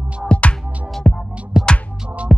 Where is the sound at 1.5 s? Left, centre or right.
Centre.